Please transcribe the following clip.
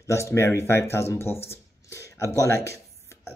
Lost Mary 5000 Puffs. I've got like